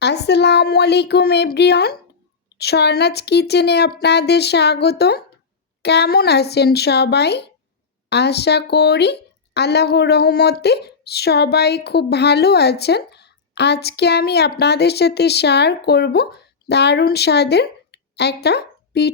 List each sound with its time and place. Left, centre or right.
0.0 s a woman's voice: left